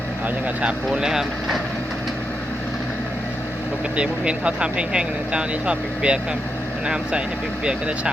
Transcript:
เอายังกับฉาบปูนเลยครับ ปกติผมเห็นเขาทำแห้งๆนะเจ้านี้ชอบเปียกๆครับน้ำใส่ให้เปียกๆก็จะฉาบ